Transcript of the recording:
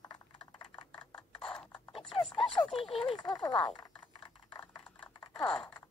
It's your specialty, Haley's lookalike. Come.